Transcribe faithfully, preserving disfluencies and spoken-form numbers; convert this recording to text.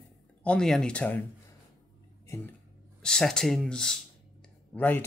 On the Anytone, in settings, radio.